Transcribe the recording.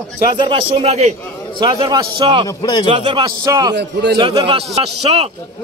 6500 লাগে, 6500, 6500, 6500।